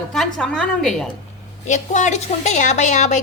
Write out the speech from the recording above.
కానీ సమానంగా వేయాలి. ఎక్కువ ఆడించుకుంటే 50 50.